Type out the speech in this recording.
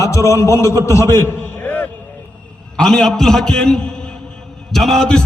আচরণ বন্ধ করতে হবে। আমি আব্দুল হাকিম, জামাত।